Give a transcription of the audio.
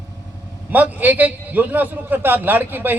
मग एक एक योजना सुरू करतात, लाडकी बहीण.